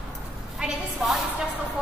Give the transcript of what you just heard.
And this wall is just for